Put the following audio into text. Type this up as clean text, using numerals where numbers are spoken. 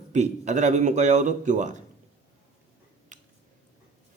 P. ಅದರ ಅಭಿಮುಖ ಯಾವುದು? QR.